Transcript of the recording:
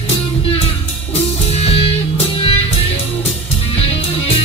(no speech)